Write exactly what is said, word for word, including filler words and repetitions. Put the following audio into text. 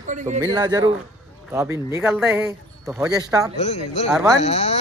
तो मिलना जरूर। तो अभी निकलते हैं, तो हो जाए स्टार्ट। अरमान।